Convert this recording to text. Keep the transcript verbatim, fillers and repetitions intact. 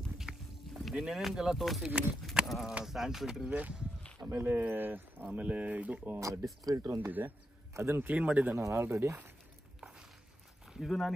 ಇದನ್ನೇ ನಿಮಗೆಲ್ಲ ತೋರಿಸಿದ್ದೀನಿ. ಸ್ಯಾಂಡ್ ಫಿಲ್ಟ್ರ್ ಇದೆ, ಆಮೇಲೆ ಆಮೇಲೆ ಇದು ಡಿಸ್ಕ್ ಫಿಲ್ಟ್ರ್ ಒಂದಿದೆ, ಅದನ್ನು ಕ್ಲೀನ್ ಮಾಡಿದ್ದೆ ನಾನು ಆಲ್ರೆಡಿ. ಇದು ನಾನು.